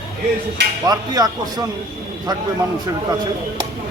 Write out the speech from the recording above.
বাড়তি আকর্ষণ থাকবে মানুষের কাছে।